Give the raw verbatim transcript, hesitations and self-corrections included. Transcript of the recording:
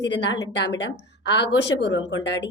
തിരുനാൾ നെട്ടാമിടം ആഘോഷപൂർവ്വം കൊണ്ടാടി.